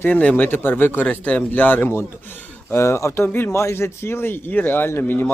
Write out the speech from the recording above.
Ми тепер використаємо для ремонту. Автомобіль майже цілий і реально мінімально.